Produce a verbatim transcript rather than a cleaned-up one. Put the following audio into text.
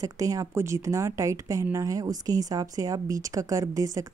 सकते हैं। आपको जितना टाइट पहनना है उसके हिसाब से आप बीच का कर्व दे सकते।